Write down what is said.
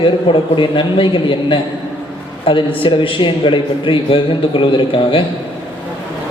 ஏற்படக்கூடிய நன்மைகள் என்ன, அதில் சில விஷயங்களை பற்றி பகிர்ந்து கொள்வதற்காக.